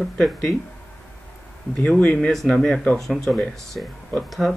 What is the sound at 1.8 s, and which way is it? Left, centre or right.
Speech, centre.